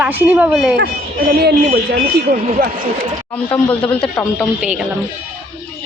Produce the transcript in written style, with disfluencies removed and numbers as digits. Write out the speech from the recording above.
আসেনি বা বলে। আমি এমনি বলছি, আমি কি করবো? টমটম বলতে বলতে টমটম পেয়ে গেলাম।